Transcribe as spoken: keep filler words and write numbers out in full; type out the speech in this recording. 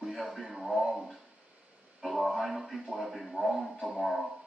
We have been wronged. The Lahaina people have been wronged tomorrow.